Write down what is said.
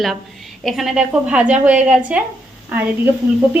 এখানে দেখো ভাজা হয়ে গেছে, আর এদিকে ফুলকপি।